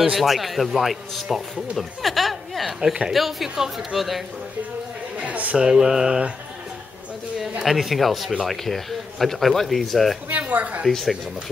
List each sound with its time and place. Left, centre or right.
0.2 s speech: centre
1.8 s a sound: centre
2.8 s mantra: centre
3.1 s speech: centre
5.1 s a sound: right
5.6 s mantra: centre
7.6 s speech: centre
10.3 s speech: right
10.9 s speech: centre